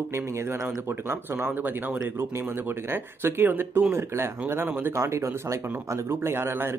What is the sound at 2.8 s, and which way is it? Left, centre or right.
Speech, right.